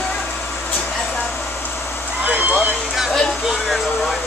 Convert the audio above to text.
That's up. All right, you got.